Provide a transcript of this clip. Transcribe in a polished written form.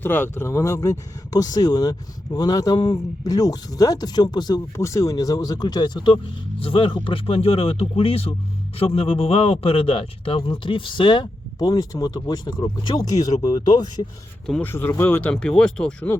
Тракторна, вона, блін, посилена, вона там люкс. Знаєте, в чому посилення заключається? То зверху пришпандьорили ту кулісу, щоб не вибивало передачі. Там внутрі все повністю мотоблочна коробка. Чулки зробили товщі, тому що зробили там півось товщу. Ну,